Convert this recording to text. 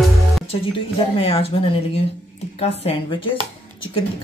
अच्छा जी, तो इधर मैं आज बनाने लगी हूँ टिक्का सैंडविचेस, चिकन टिक्का।